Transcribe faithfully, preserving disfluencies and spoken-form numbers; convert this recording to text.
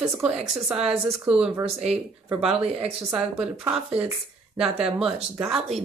Physical exercise is cool in verse eight for bodily exercise, but it profits not that much. Godly